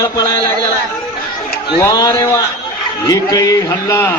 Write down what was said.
पळायला लागलेला आहे. वा रे वा. एकही हल्ला.